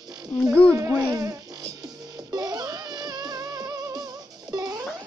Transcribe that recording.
Good game.